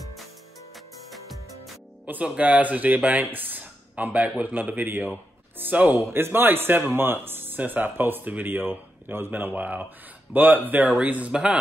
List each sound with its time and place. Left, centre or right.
0.7 s music: centre
2.2 s speech: right